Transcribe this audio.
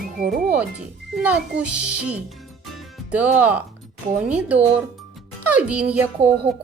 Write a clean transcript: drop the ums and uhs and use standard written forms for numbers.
В городі на кущі. Так, помідор. А він якого